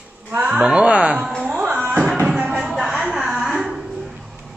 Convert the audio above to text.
Wow! Bango ah. Bango ah. Pinaghandaan ah.